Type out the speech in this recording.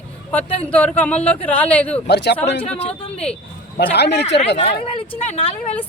కొత్త ఇంతవరకు అమల్లోకి రాలేదు. మరి చెప్పడం సంవత్సరం అవుతుంది. మరి హామీలు ఇచ్చారు కదా. 4000 ఇచ్చిన 4000.